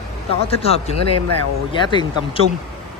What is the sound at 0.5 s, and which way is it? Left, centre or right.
Speech, centre.